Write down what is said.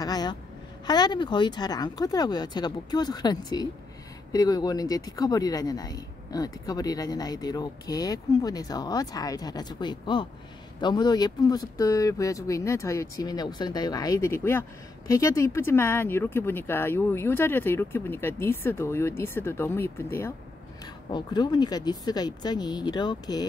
작아요. 한아름이 거의 잘 안 크더라고요. 제가 못 키워서 그런지. 그리고 이거는 이제 디커버리라는 아이. 디커버리라는 아이도 이렇게 콩분에서 잘 자라주고 있고, 너무도 예쁜 모습들 보여주고 있는 저희 지민의 옥상다육 아이들이고요. 베개도 이쁘지만 이렇게 보니까 요 자리에서 이렇게 보니까 니스도 너무 이쁜데요. 그러고 보니까 니스가 입장이 이렇게.